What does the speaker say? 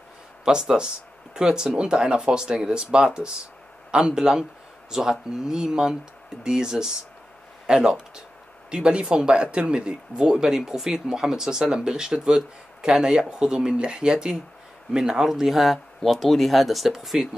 Was das Kürzen unter einer Faustlänge des Bartes anbelangt, so hat niemand dieses erlaubt. Die Überlieferung bei At-Tirmidhi, wo über den Propheten Muhammad sallam berichtet wird, kana ya'khudhu min lihyatihi min ardiha wa tuliha, dass der Prophet